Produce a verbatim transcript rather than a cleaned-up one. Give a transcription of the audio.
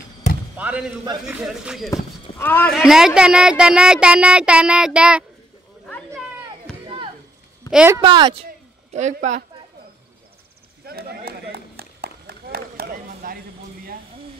पारे नहीं लूका, तू ही खेल, तू ही खेल। नेट है, नेट है, नेट है, नेट है, नेट है। एक पाँच, एक पाँच। ईमानदारी से बोल दिया।